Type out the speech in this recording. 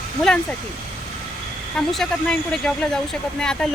मुलांसाठी. थांबू शकत नाही, कुठे जॉबला जाऊ शकत नाही आता.